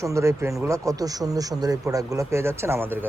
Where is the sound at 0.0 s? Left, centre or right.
Centre.